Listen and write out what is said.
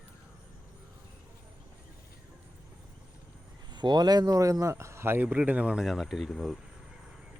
ഫോല എന്ന് പറയുന്ന ഹൈബ്രിഡ് ഇനമാണ് ഞാൻ നട്ടിരിക്കുന്നത്.